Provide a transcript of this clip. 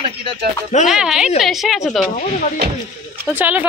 হ্যাঁ হ্যাঁ, এই তো এসে গেছে তো। তো চলো।